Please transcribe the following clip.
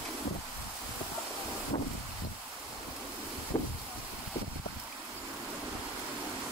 (no speech)